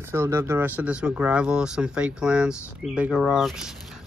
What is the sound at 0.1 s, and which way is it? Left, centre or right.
Speech, centre.